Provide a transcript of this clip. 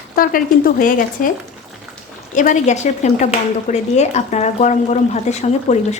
তরকারি কিন্তু হয়ে গেছে। এবারে গ্যাসের ফ্লেমটা বন্ধ করে দিয়ে আপনারা গরম গরম ভাতের সঙ্গে পরিবেশন।